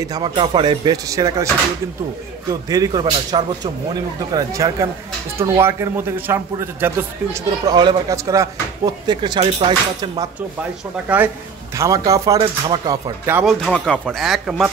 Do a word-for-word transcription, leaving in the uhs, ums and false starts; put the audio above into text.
এই ধামাকা অফারে বেস্ট সেরা কালেকশনগুলো কিন্তু কেউ দেরি করবে না। সর্বোচ্চ মণিমুগ্ধ করা ঝাড়খান্ড স্টোন ওয়ার্কের মধ্যে সম্পূর্ণ জাদু স্প্রিং সুতোর উপর অল ওভার কাজ করা প্রত্যেকটা শাড়ি প্রাইস পাচ্ছেন মাত্র বাইশশো টাকায়। ধামাকা অফার, ধামাকা অফার, ডাবল ধামাকা অফার একমাত্র।